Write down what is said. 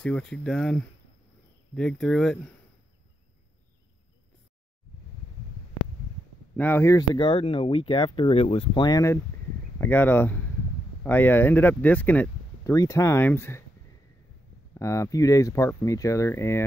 See what you've done. Dig through it. Now here's the garden a week after it was planted. I ended up disking it 3 times, a few days apart from each other, and